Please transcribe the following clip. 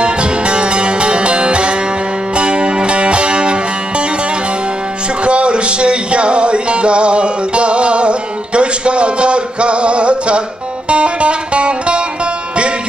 Şu karşı yayladan göç katar katar. Bir